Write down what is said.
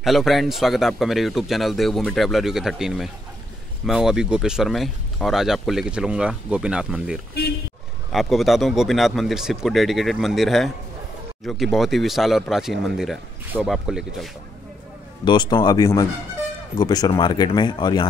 Hello friends, स्वागत है आपका मेरे YouTube channel Devbhoomi traveller UK 13 में। मैं हूँ अभी गोपेश्वर में और आज आपको लेके चलूँगा गोपीनाथ मंदिर। आपको बता दूँ, गोपीनाथ मंदिर शिव को डेडिकेटेड मंदिर है, जो कि बहुत ही विशाल और प्राचीन मंदिर है। तो अब आपको लेके चलता हूँ। दोस्तों, अभी हूँ मैं गोपेश्वर मार्केट में और यहाँ।